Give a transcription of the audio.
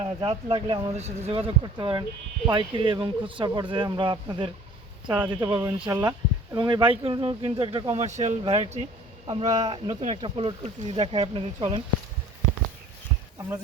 জাত লাগলে আমাদের সাথে যোগাযোগ করতে পারেন। পাইকারি এবং খুচরা পর্যায়ে আমরা আপনাদের চারা দিতে পারবো ইনশাল্লাহ। এবং এই বাইকেরও কিন্তু একটা কমার্শিয়াল ভ্যারাইটি। আমরা নতুন একটা প্লট করতেছি, দেখাই আপনাদের, চলেন। আমরা।